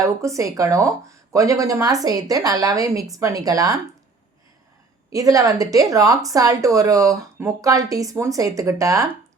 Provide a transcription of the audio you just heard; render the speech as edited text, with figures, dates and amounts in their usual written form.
அளவுக்கு சேர்க்கணும். கொஞ்சம் கொஞ்சமாக சேர்த்து நல்லாவே மிக்ஸ் பண்ணிக்கலாம். இதில் வந்துட்டு ராக் சால்ட் ஒரு 3/4 டீஸ்பூன் சேர்த்துக்கிட்டா.